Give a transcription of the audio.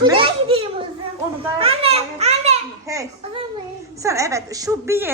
Buraya gideyim o zaman. Onu da Anne, anne. Hey. O zaman Sen evet şu bir.